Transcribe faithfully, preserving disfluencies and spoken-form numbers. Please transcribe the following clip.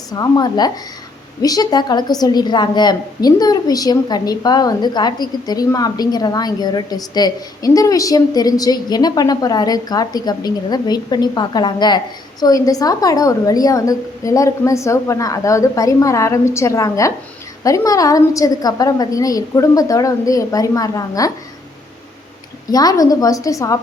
சாம்பாரில் விஷத்தை கலக்க சொல்லிடுறாங்க. இந்த ஒரு விஷயம் கண்டிப்பாக வந்து கார்த்திக்கு தெரியுமா அப்படிங்கிறதான் இங்கே ஒரு டெஸ்ட்டு. இந்த ஒரு விஷயம் தெரிஞ்சு என்ன பண்ண போகிறாரு கார்த்திக் அப்படிங்கிறத வெயிட் பண்ணி பார்க்கலாங்க. ஸோ இந்த சாப்பாடை ஒரு வழியாக வந்து எல்லாருக்குமே சர்வ் பண்ண, அதாவது பரிமாற ஆரம்பிச்சிடுறாங்க. பரிமாற ஆரம்பித்ததுக்கப்புறம் பார்த்திங்கன்னா என் குடும்பத்தோடு வந்து பரிமாறுறாங்க. யார் வந்து ஃபஸ்ட்டு சாப்.